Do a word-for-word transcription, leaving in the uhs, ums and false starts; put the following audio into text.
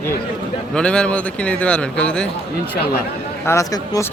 রনি ভাইয়ের মধ্যে কিনে দিতে পারবেন কেউ যদি? ইনশাল্লাহ। আর আজকে ক্লোজ।